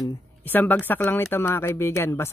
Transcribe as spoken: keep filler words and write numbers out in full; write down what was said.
Isang bagsak lang nito mga kaibigan. Basa.